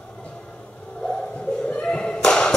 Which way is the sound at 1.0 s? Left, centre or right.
Left.